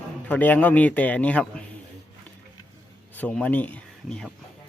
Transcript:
ท่อแดงก็มีแต่นี่ครับ ส่งมานี่นี่ครับ